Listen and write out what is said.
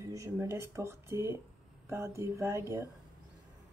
Je me laisse porter par des vagues.